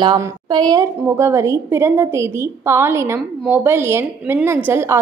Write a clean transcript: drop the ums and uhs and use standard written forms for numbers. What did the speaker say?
பெயர், முகவரி, பிறந்த தேதி, பாலினம், மொபைல் எண், மின்னஞ்சல்.